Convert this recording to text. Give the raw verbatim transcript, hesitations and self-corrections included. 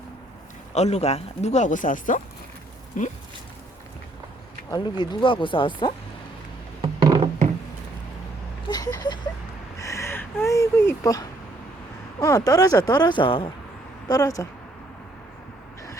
얼룩아, 누구하고 싸웠어? 응? 얼룩이 누구하고 싸웠어? 아이고 이뻐. 어, 떨어져, 떨어져, 떨어져.